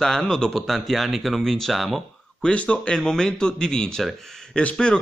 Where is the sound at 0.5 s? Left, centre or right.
Centre.